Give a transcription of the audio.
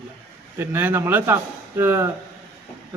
പിന്നെ നമ്മൾ.